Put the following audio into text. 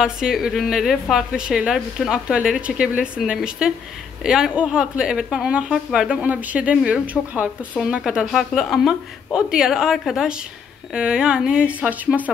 Kırtasiye ürünleri, farklı şeyler, bütün aktüelleri çekebilirsin demişti. Yani o haklı, evet, ben ona hak verdim, ona bir şey demiyorum. Çok haklı, sonuna kadar haklı ama o diğer arkadaş yani saçma sapan.